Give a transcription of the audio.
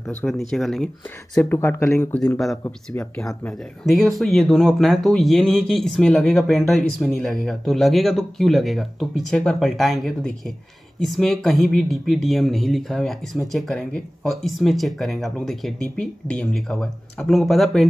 उसके बाद नीचे कर लेंगे, save to cart कर लेंगे, कुछ दिन बाद आपका पीसीबी आपके हाथ में आ जाएगा। देखिए दोस्तों ये दोनों अपना है, तो ये नहीं है कि इसमें लगेगा पेन ड्राइव इसमें नहीं लगेगा, तो लगेगा तो क्यों लगेगा, तो पीछे एक बार पलटाएंगे तो देखिए इसमें कहीं भी DPDM नहीं लिखा है। इसमें चेक करेंगे और इसमें चेक करेंगे आप लोग, देखिए DPDM लिखा हुआ है। आप लोगों को पता है पेन